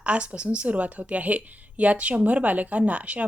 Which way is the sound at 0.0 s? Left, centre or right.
Right.